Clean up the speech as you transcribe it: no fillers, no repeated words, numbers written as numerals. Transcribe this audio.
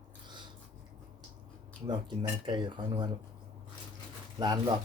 ลอกกินหนังไก่ของนวล หลานลอก